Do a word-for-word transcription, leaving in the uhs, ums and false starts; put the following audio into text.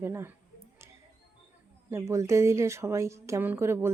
না। বলতে দিলে সবাই কেমন করে বল।